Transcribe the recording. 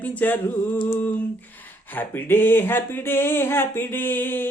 కనిపించారు. Happy day, happy day, happy day.